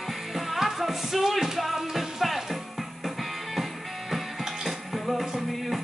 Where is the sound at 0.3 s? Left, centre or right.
Centre.